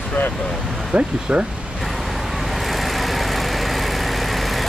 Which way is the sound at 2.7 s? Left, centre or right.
Centre.